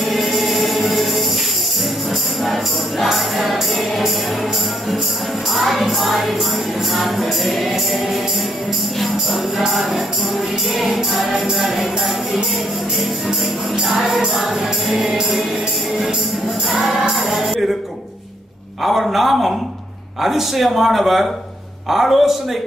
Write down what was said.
இருக்கும். அவர் நாமம் அதிசயமானவர், ஆலோசனை.